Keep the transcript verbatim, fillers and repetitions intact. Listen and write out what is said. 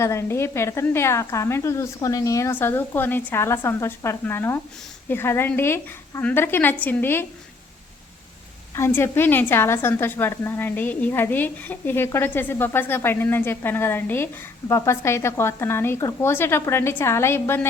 కదండి. పెడుతుంటే ఆ కామెంట్లు చూసుకొని నేను చదువుకొని చాలా సంతోషపడుతున్నాను. ఇక అదండి, అందరికీ నచ్చింది అని చెప్పి నేను చాలా సంతోషపడుతున్నానండి. ఇక అది ఇక ఇక్కడ వచ్చేసి బొప్పాస్కాయ పండిందని చెప్పాను కదండి. బొప్పాస్కాయ అయితే కోస్తున్నాను. ఇక్కడ కోసేటప్పుడు అండి చాలా ఇబ్బంది.